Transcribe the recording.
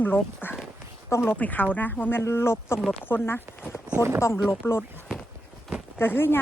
หลบ ต้องหลบให้เขานะ บ่แม่นหลบต้องรถคนนะ คนต้องหลบรถ ก็คือย